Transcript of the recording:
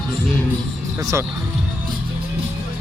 That's all.